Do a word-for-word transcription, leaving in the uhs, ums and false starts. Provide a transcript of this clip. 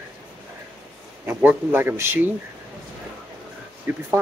and work them like a machine, you'll be fine.